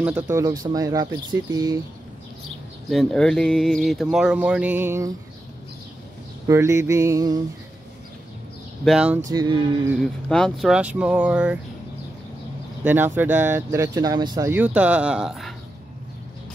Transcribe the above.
Matutulog sa may Rapid City. Then early tomorrow morning, we're leaving bound to Mount Rushmore. Then after that, diretso na kami sa Utah.